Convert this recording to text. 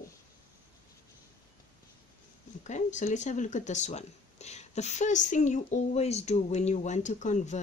Okay, so let's have a look at this one. The first thing you always do when you want to convert